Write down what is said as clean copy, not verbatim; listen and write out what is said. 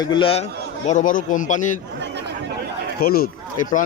এগুলা বড় বড় কোম্পানির হলুদ। এই প্রাণ।